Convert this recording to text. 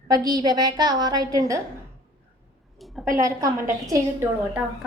അപ്പോൾ give away ഒക്കെ ആവാറായിട്ടുണ്ട്. അപ്പോൾ എല്ലാവരും കമന്റൊക്കെ ചെയ്തിട്ടോളൂ കേട്ടോ.